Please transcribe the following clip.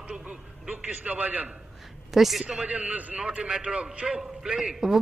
То есть вы